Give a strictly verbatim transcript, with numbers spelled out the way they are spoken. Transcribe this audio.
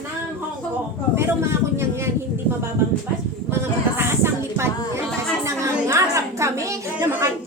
Ng Hong Kong. Pero mga kunyang yan, hindi mababang lipad. Mga matataas ang lipad niyan kasi nangangarap kami na maka